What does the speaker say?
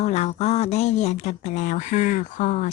เราก็ได้เรียนกันไปแล้ว 5 ข้อ